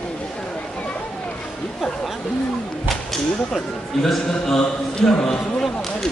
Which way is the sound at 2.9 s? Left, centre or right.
Centre.